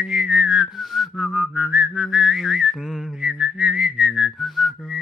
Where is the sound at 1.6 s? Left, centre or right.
Right.